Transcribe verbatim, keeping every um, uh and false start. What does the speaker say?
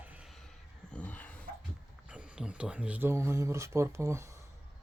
Там то гніздо вона їм розпорпала.